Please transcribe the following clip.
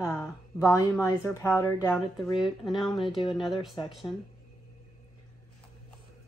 volumizer powder down at the root. And now I'm going to do another section.